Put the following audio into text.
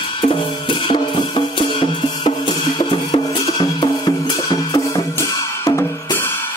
(no speech)